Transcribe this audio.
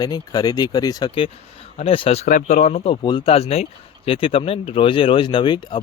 ખરીદી કરી શકે. અને સબસ્ક્રાઈબ કરવાનું તો ભૂલતા જ નહીં, જેથી તમને રોજે રોજ નવી.